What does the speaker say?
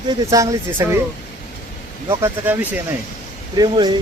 ते चांगलीच आहे सगळी, लोकांचा काय विषय नाही, प्रेमळ आहे.